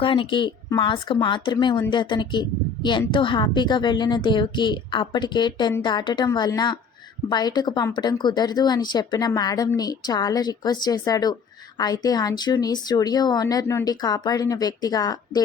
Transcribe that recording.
ముఖానికి మాస్క్ మాత్రమే ఉంది అతనికి. ఎంతో హ్యాపీగా వెళ్ళిన దేవ్కి అప్పటికే 10 దాటడం వలన బయటకు పంపడం కుదరదు అని చెప్పిన మేడంని చాలా రిక్వెస్ట్ చేశాడు. అయితే అంశుని స్టూడియో ఓనర్ నుండి కాపాడిన వ్యక్తిగా.